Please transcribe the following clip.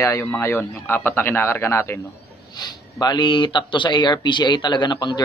Yung mga yon, yung apat na kinakarga natin, no. Bali, top to sa ARPCI talaga na pang.